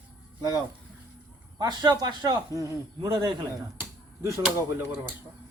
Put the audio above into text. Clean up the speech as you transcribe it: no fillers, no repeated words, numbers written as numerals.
লাগাও। 500 500। হুম হুম। মুড়া দেয় খেলা। 200 লাগাও করলে পরে 500।